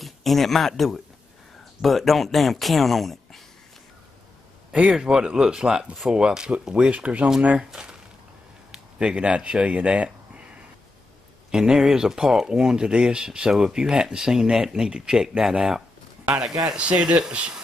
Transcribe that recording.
and it might do it. But don't damn count on it. Here's what it looks like before I put the whiskers on there. Figured I'd show you that. And there is a part one to this, so if you hadn't seen that, need to check that out. Alright, I got it set up.